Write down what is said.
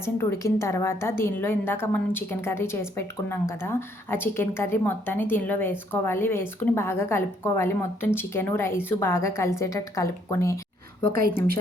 ఉడికిన తర్వాత దీనిలో ఇందాక మనం చికెన్ కర్రీ చేసి పెట్టుకున్నాం కదా, ఆ చికెన్ కర్రీ మొత్తాన్ని దీనిలో వేసుకోవాలి. వేసుకుని బాగా కలుపుకోవాలి. మొత్తం చికెను రైసు బాగా కలిసేటట్టు కలుపుకొని ఒక 5 నిమిషాలు.